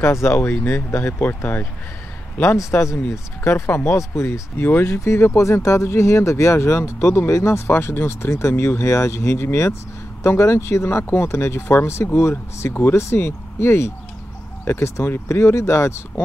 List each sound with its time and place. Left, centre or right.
0.0 s speech: left
2.8 s speech: left